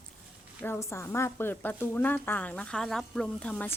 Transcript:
เราสามารถเปิดประตูหน้าต่างนะคะ รับลมธรรมชาติ